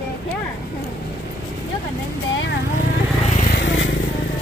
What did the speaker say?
Nhớ còn đến bé mà.